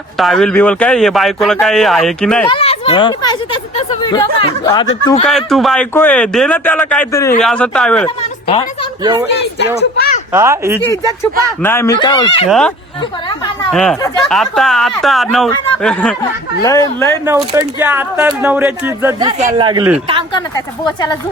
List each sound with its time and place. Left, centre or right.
0.2 s speech: centre
2.5 s speech: left
5.2 s speech: centre
8.0 s a woman's voice: centre
10.3 s speech: centre
10.8 s speech: centre
12.5 s speech: centre
13.0 s speech: centre
13.7 s speech: centre
17.2 s speech: centre
19.4 s speech: right
20.8 s speech: centre